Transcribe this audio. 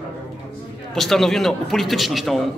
Postanowiono upolitycznić tą